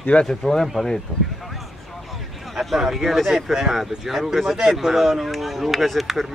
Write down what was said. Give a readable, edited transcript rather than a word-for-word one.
Diventa il primo tempo ha detto. Michele si è fermato, Gianluca si è fermato, Luca si è fermato.